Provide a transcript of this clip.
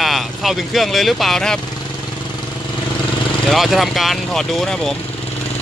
เข้าถึงเครื่องเลยหรือเปล่านะครับ เดี๋ยวเราจะทำการถอดดูนะครับผม